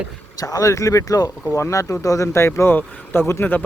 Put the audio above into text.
చాలా లిటిల్ బిట్లో ఒక 1 or 2 thousand టైప్లో తగ్గుతుంది తప్ప.